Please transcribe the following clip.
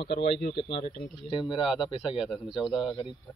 करवाई थी और कितना रिटर्न किया? उस टाइम मेरा आधा पैसा गया था इसमें, 14 करीब।